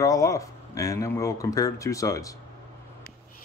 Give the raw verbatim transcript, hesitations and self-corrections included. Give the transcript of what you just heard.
All off, and then we'll compare the two sides.